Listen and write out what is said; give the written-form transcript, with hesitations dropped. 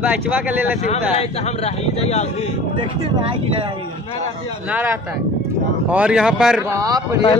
बचवा के ले लेते होता है। हम रही जाइए आगे। देखिए भाई ना रहता है। और यहाँ पर। बाप रे।